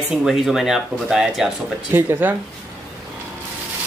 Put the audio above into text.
Pricing वही जो मैंने आपको बताया 425। ठीक है सर।